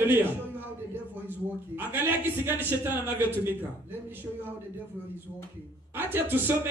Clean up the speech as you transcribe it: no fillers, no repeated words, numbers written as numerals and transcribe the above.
Haleluya. Show you how the devil is working. Angalia jinsi gani shetani anavyotumika. Let me show you how the devil is working. Acha tusome.